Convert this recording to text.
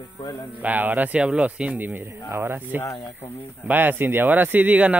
Ahora sí habló Cindy, mire. Ahora sí. Ya comí. Vaya, Cindy, ahora sí digan.